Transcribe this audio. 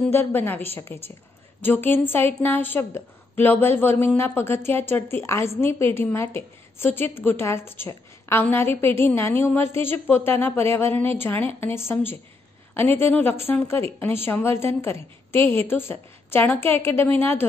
સુંદર બનાવી શકે છે. જોકિન સાઇટના આ શબ્દો ગ્લોબલ વોર્મિંગના પગથિયા ચડતી આજની પેઢી માટે સૂચિત ગૂઢાર્થ છે. આવનારી પેઢી નાની ઉંમરથી જ પોતાના પર્યાવરણને જાણે અને સમજે અને તેનું રક્ષણ કરી અને સંવર્ધન કરે તે હેતુસર ચાણક્ય એકેડમીના.